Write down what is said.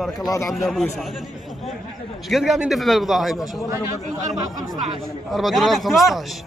بارك الله، هذا عمنا أبو يوسف. إيش قد قاعد يندفع بالبضاعه هاي ما شاء الله؟ 4 دولار 15.